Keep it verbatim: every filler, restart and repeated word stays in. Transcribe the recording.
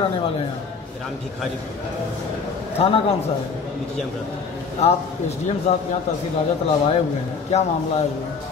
रहने वाले हैं आप? ग्राम भिखारी। थाना कौन सा है? मिर्जापुर। आप एसडीएम साहब के यहाँ तहसील राजा तालाब आए हुए हैं, क्या मामला है वो?